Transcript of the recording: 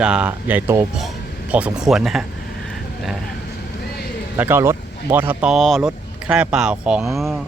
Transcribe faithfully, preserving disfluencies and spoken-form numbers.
จะใหญ่โตพอพอสมควรนะฮะ นะ แล้วก็รถบทตรถแคร่เปล่าของ